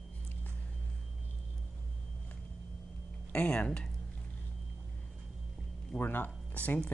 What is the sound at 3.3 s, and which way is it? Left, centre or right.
Speech, left.